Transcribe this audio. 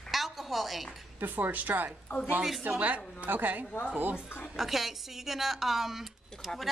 Alcohol ink. Before it's dry. Oh, while it's still wet? Okay, cool. Okay, so you're gonna,